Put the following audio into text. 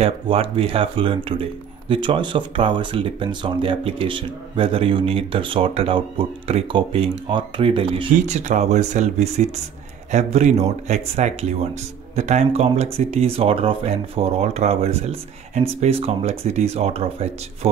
What we have learned today. The choice of traversal depends on the application, whether you need the sorted output, tree copying or tree deletion. Each traversal visits every node exactly once. The time complexity is order of n for all traversals and space complexity is order of h for